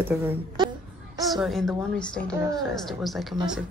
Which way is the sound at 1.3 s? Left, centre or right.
Centre.